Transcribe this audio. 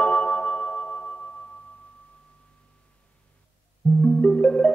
(no speech)